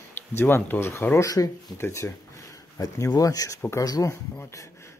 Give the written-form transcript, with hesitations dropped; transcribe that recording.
Диван тоже хороший. Вот эти от него. Сейчас покажу. Вот.